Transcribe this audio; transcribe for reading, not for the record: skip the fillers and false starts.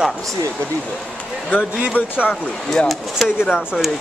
You see it, Godiva. Godiva chocolate. Yeah. Take it out so they